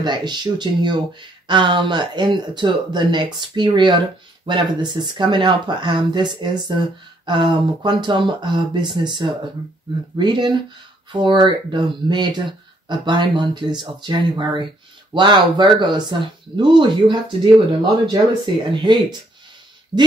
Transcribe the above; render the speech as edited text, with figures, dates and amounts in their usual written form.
That is shooting you into the next period whenever this is coming up. This is the quantum business reading for the mid bi-monthlies of January. Wow, Virgos, ooh, you have to deal with a lot of jealousy and hate.